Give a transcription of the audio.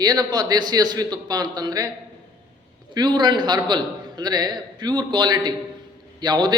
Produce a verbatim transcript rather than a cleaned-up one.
ಏನಪ್ಪ ದೇಸಿ ಹಸುವಿನ ತುಪ್ಪ ಅಂತಂದರೆ, pure and herbal, ಅಂದರೆ ಪ್ಯೂರ್ ಕ್ವಾಲಿಟಿ, ಯಾವುದೇ.